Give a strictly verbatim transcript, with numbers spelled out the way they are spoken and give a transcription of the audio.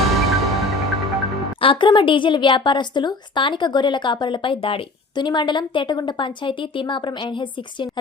అక్రమ డీజిల్ వ్యాపారస్తులు స్థానిక గొర్రెల కాపరులపై దాడి. తుని మండలం తేటగుంట పంచాయతీ తిమ్మాపురం ఎన్హెచ్ సిక్స్టీన్.